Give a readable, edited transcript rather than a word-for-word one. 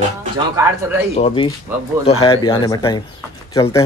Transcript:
तो अभी तो है भी आने में टाइम, चलते हैं।